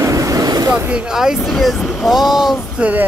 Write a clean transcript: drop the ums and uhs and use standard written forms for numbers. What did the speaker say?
Fucking icy as balls today.